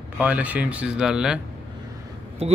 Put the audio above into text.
Paylaşayım sizlerle. Bu